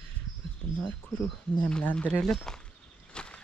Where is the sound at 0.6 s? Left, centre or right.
Centre.